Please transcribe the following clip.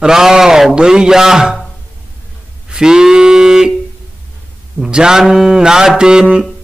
Radiyah fi jannatin.